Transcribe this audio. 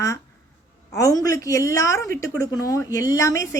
அவங்களுக்கு எல்லாரும் விட்டு கொடுக்கணும், எல்லாமே.